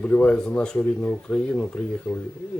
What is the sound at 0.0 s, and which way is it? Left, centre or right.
Speech, centre.